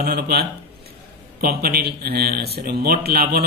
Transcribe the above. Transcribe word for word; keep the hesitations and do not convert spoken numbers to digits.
অনুপাত কোম্পানির, সরি, মোট লাভ।